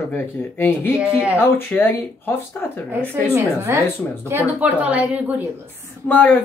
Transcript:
Eu ver aqui. Henrique Altieri Hofstadter. É isso aí mesmo, né? É isso mesmo. Que é do Porto Alegre Gorilas. Maravilha.